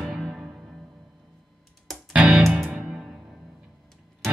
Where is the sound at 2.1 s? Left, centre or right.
Right.